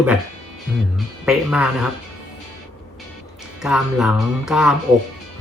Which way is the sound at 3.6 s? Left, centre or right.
Centre.